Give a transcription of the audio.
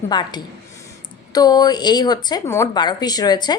বাটি। তো এই হচ্ছে মোট 12 পিস রয়েছে।